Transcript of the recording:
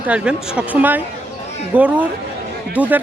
আসবেন সবসময় গরুর দুধের।